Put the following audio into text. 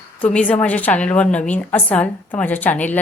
तुम्ही जर माझ्या चॅनलवर नवीन असाल तर माझ्या चॅनेलला